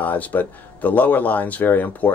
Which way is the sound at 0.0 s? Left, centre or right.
Left.